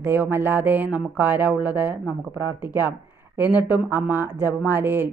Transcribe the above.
ദൈവമല്ലാതെ നമുക്കാരാ ഉള്ളത്? നമുക്ക് പ്രാർത്ഥിക്കാം. എന്നിട്ടും അമ്മ ജപമാലയിൽ.